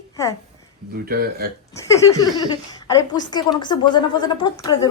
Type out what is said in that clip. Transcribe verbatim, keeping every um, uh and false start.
হ্যাঁ। দুইটা এক। আরে পুচকে কোনো কিছু বোঝে না বোঝে না, প্রত করে।